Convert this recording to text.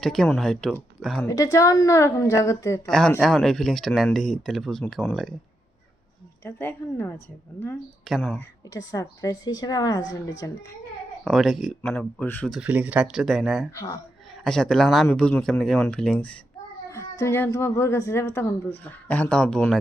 এটা কেমন হয় একটু এখন? এটা হচ্ছে অন্যরকম জগতে। এখন এখন এই ফিলিংসটা নেন দেখি, তাহলে বুঝবো কেমন লাগে। এটা তো এখন নেওয়া যাবে না। কেন? এটা সারপ্রাইজ হিসেবে আমার হাজবেন্ডের জন্য থাকে। ওইটা কি মানে ওই শুধু ফিলিংস রাত্রে দেয় না? হ্যাঁ। আচ্ছা, তাহলে এখন আমি বুঝবো কেমন কেমন ফিলিংস? তুমি যখন তোমার বউর কাছে যাবে তখন বুঝবা। এখন তো আমার বউ নাই।